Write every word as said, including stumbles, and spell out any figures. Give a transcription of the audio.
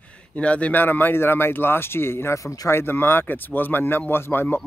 You know, the amount of money that I made last year, you know, from trading the markets was my was my